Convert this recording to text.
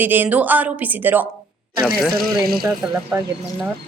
ಎಂದು ಆರೋಪಿಸಿದರು. ನನ್ನ ಹೆಸರು ರೇಣುಕಾ ಕಲ್ಲಪ್ಪ ಗಿರ್ಮಣ್ಣವ್ರು.